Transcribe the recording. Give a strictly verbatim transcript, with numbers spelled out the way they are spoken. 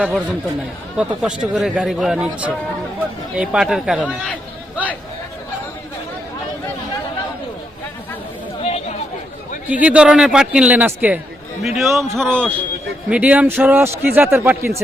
পর্যন্ত নাই। কত কষ্ট করে গাড়ি ঘোড়া নিচ্ছে এই পাটের কারণে। কি কি ধরনের পাট কিনলেন আজকে? মিডিয়াম সরস। মিডিয়াম সরস। কি জাতের পাট কিনছেন?